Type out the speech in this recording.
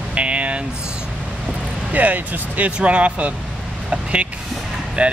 And yeah, it's run off a PIC that